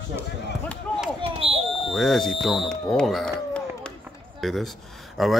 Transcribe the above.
Where is he throwing the ball at? This. All right.